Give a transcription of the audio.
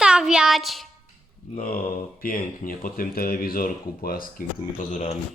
Stawiać. No, pięknie, po tym telewizorku płaskim, tymi pazurami.